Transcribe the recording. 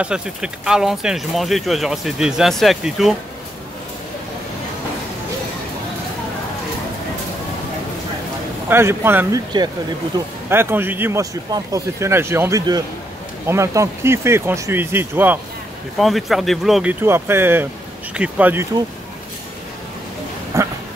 Ça, c'est truc à l'ancienne, je mangeais, tu vois, genre c'est des insectes et tout. Ah, je vais prendre un milkshake, les potos. Ah, quand je dis, moi, je suis pas un professionnel, j'ai envie de, en même temps, kiffer quand je suis ici, tu vois. J'ai pas envie de faire des vlogs et tout, après, je kiffe pas du tout.